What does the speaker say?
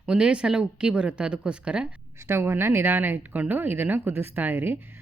ಒಂದೇ ಸಲ ಉಕ್ಕಿ ಬರುತ್ತೆ. ಅದಕ್ಕೋಸ್ಕರ ಸ್ಟವನ್ನು ನಿಧಾನ ಇಟ್ಕೊಂಡು ಇದನ್ನು ಕುದಿಸ್ತಾ ಇರಿ.